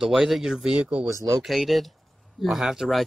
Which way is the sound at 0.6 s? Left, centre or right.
Right.